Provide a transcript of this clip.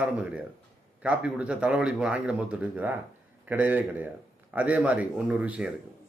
கிடையாது. காப்பி குடித்தா தலைவலி போன ஆங்கில மருத்துவர் இருக்குதா? கிடையவே கிடையாது. அதே மாதிரி இன்னொரு விஷயம் இருக்குது.